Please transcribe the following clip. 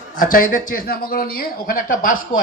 আচ্ছা, এদের চেস্ট নাম্বারগুলো নিয়ে ওখানে একটা বাস্ক।